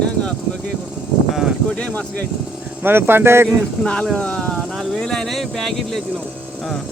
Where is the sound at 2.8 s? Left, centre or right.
Right.